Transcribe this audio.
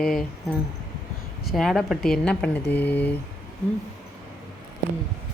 Shadow பட்டி என்ன பண்ணுது? ம் ம்.